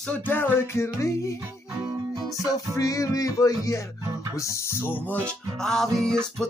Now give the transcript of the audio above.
So delicately, so freely, but yet with so much obvious.